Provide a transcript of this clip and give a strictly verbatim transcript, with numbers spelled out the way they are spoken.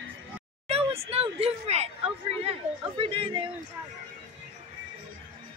No, it's no different. Every day. Every day they always have it.